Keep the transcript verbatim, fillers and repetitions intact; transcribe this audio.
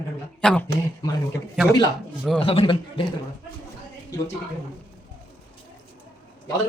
ಯಾವ? ಏ, ಮಾಡೋಣ, ಓಕೆ, ಓಕೆ. ಹೋಗಿಲ್ಲ. Bro. ಬನ್ನಿ ಬನ್ನಿ, ಬೇರೆ ಹತ್ರ ಮಾಡೋಣ. ಈಗ ಒಂದು ಚಿಕ್ಕ ಯಾವ್ದಾದ್ರು.